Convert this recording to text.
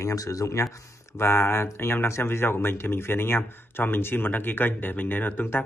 Anh em sử dụng nhé. Và anh em đang xem video của mình thì mình phiền anh em cho mình xin một đăng ký kênh để mình lấy là tương tác.